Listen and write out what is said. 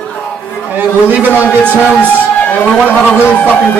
And we're leaving on good terms, and we want to have a really fucking great